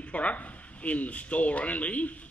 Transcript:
Product in the store only.